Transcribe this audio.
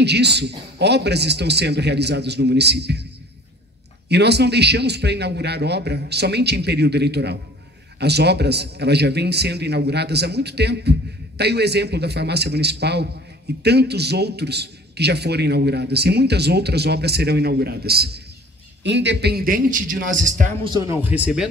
Disso, obras estão sendo realizadas no município. E nós não deixamos para inaugurar obra somente em período eleitoral. As obras, elas já vêm sendo inauguradas há muito tempo. Está aí o exemplo da farmácia municipal e tantos outros que já foram inauguradas. E muitas outras obras serão inauguradas. Independente de nós estarmos ou não recebendo